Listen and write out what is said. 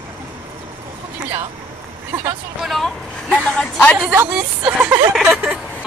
On conduit bien. Les deux mains sur le volant. À 10h10.